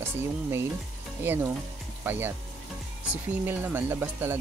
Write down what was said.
Kasi yung male, ayan o, payat. Si female naman, labas talaga.